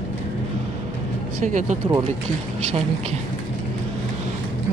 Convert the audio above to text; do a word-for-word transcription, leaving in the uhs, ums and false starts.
Всякие тут ролики, шарики.